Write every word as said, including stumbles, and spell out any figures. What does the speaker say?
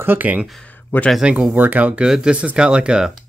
cooking, which I think will work out good. This has got like a